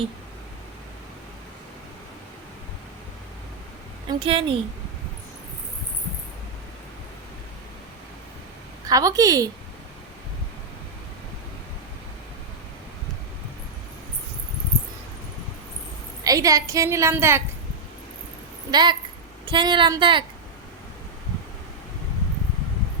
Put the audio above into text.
আমি খেয়ে নি। খাবো কি? এই দেখ, খেয়ে নিলাম, দেখ দেখ, খেয়ে নিলাম, দেখ।